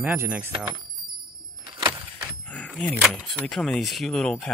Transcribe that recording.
Imaginext out. Anyway, so they come in these cute little